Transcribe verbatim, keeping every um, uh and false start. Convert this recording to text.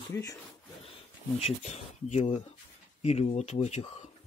Речь. Значит, дело или вот в этих.